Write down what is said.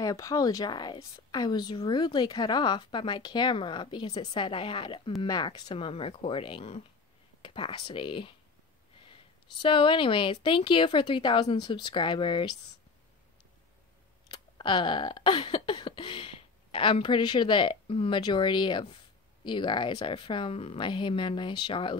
I apologize. I was rudely cut off by my camera because it said I had maximum recording capacity. So anyways, thank you for 3,000 subscribers. I'm pretty sure that majority of you guys are from my Hey Man Nice Shot.